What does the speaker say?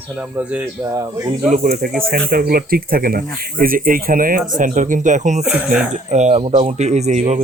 এখানে আমরা যে ভুলগুলো করে থাকি, সেন্টারগুলো ঠিক থাকে না। এই যে এইখানে সেন্টার কিন্তু এখনো ঠিক নেই, মোটামুটি এই যে এইভাবে।